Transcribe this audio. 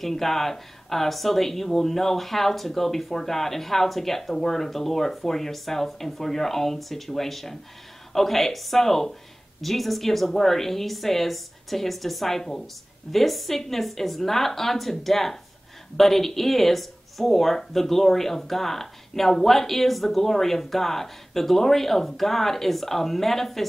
God so that you will know how to go before God and how to get the word of the Lord for yourself and for your own situation. Okay, so Jesus gives a word and he says to his disciples, this sickness is not unto death, but it is for the glory of God. Now, what is the glory of God? The glory of God is a manifestation.